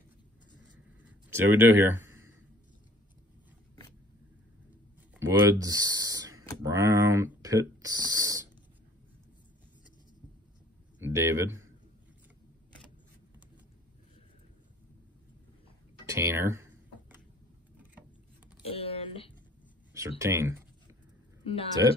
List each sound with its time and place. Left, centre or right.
1.3 s speech: centre
5.1 s speech: centre
11.0 s speech: centre
16.1 s typing: centre
18.7 s a sound: left
20.2 s speech: centre
21.4 s a woman's voice: left